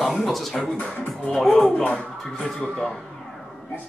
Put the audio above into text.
안무가 진짜 잘 보인다. 와, 야, 되게 잘 찍었다.